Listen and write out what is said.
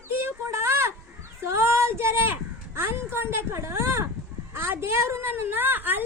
ವ್ಯಕ್ತಿಯು ಕೂಡ ಸೋಲ್ಜರೇ ಅನ್ಕೊಂಡೆ ಕಣೋ. ಆ ದೇವರು ನನ್ನನ್ನ.